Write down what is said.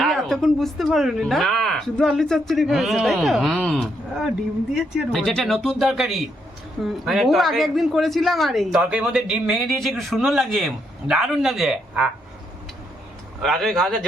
এতক্ষণ বুঝতে পারোনি না? না। শুধু আলু চচ্চড়ি করেছে, তাই তো? হুম। ডিম দিয়েছি এর মধ্যে। এটা একটা নতুন তরকারি। মানে বহু আগে একদিন করেছিলাম আর এই তরকারির মধ্যে ডিম ভেঙে দিয়েছি, খুব সুন্দর লাগছে, দারুণ লাগছে। রাতে খাওয়া।